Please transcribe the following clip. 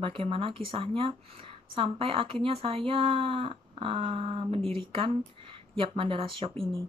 Bagaimana kisahnya sampai akhirnya saya mendirikan Yap Mandala Shop ini.